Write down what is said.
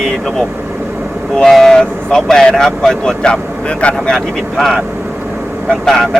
ระบบ ตัวซอฟต์แวร์นะครับคอยตรวจจับเรื่องการทำงานที่ผิดพลาด ต่างๆ